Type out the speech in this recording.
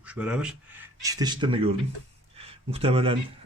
Kuş beraber. Çiftleştiklerini gördüm. Muhtemelen.